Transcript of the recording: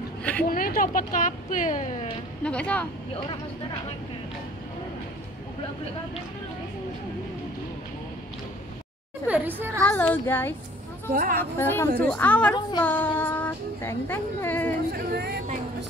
Kune copot kabeh. Lah gak iso. Ya ora, maksudnya rak lengket. Oblak-oblak kabeh ngono lho. Halo guys. Welcome to our vlog. Teng teng teng.